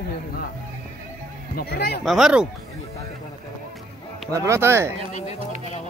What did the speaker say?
Mafarru. La pelota es.